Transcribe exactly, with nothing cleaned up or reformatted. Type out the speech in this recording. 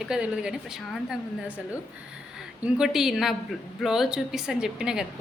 తెలియదు కానీ ప్రశాంతంగా ఉంది అసలు. ఇంకోటి నా బ్లౌజ్ చూపిస్తాను చెప్పినా కదా.